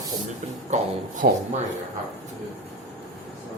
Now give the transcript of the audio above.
ผมมีเป็นกล่องของใหม่นะครับ